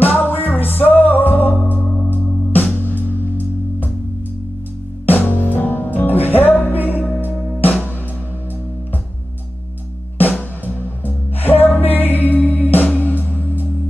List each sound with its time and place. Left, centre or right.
0.1 s music: left
5.0 s music: left
10.1 s music: left